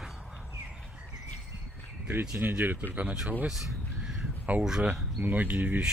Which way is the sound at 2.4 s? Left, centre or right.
Right.